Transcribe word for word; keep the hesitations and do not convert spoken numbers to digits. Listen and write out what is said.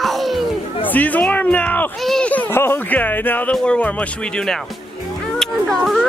She's warm now. Okay, now that we're warm, what should we do now? I wanna go home.